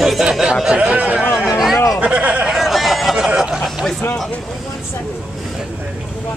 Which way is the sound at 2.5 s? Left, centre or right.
Centre.